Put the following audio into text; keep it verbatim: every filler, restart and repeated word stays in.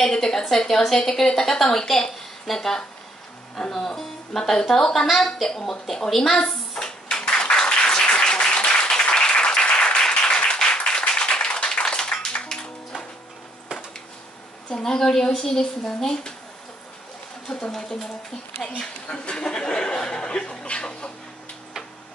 るというか、そうやって教えてくれた方もいて、なんかあのまた歌おうかなって思っております。じゃあ名残惜しいですがね、整えてもらって。はい。